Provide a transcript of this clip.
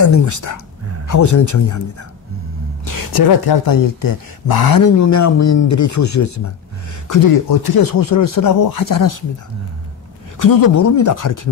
않는 것이다 하고 저는 정의합니다. 제가 대학 다닐 때 많은 유명한 문인들이 교수였지만 그들이 어떻게 소설을 쓰라고 하지 않았습니다. 그들도 모릅니다. 가르치는.